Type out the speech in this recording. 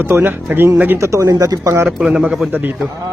Totoo na. Naging totoo na yung dating pangarap ko lang na makapunta dito.